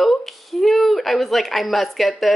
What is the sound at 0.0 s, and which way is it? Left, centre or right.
Speech, centre.